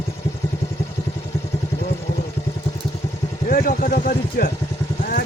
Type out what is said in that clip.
এ টকা টকা দিচ্ছে।